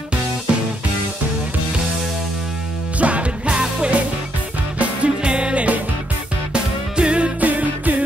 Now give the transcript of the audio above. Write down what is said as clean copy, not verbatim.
Driving halfway to LA. Do, do, do.